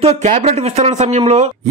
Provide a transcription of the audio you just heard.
Cabinet విస్తరణ సమయంలో.